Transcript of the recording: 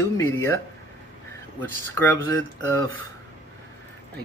Media, which scrubs it of, I